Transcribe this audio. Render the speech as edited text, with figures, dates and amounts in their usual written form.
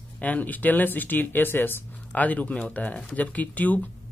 and stainless steel SS आदि रूप में होता है, जबकि ट्यूब।